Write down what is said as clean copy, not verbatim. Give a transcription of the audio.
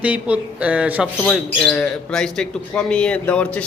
সবসময় প্রাইসটা একটু কমিয়ে দেওয়ার চেষ্টা।